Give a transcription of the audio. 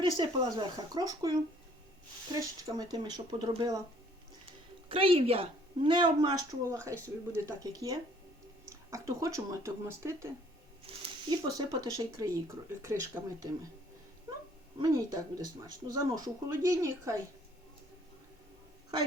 Присипала зверху крошкою, кришечками тими, що подробила. Країв я не обмащувала, хай собі буде так, як є. А хто хоче, можете обмастити і посипати ще й краї кришками тими. Ну, мені і так буде смачно. Заношу в холодильник, хай.